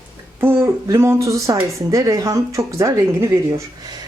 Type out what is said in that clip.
Bu limon tuzu sayesinde reyhan çok güzel rengini veriyor.